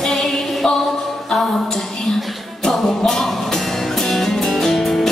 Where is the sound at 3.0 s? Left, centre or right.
Centre.